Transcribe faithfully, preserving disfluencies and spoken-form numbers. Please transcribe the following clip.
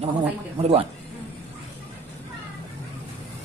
Nama dua.